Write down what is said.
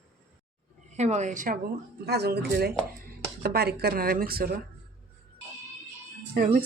हे बघा, हे शाबू भाजून घेतलेलं आहे. आता बारीक करणार आहे मिक्सरवर. हे.